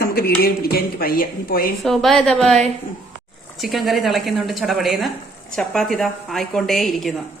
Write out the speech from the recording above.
നമുക്ക് വീഡിയോയിൽ പിടിക്കാൻ എനിക്ക് വയ്യ, ഇനി പോയേ. So bye bye. Chicken കറി തിളയ്ക്കുന്നുണ്ട് ചടപടേന്ന്. ചപ്പാത്തി ഇതാ ആയിക്കൊണ്ടേയിരിക്കുന്നു.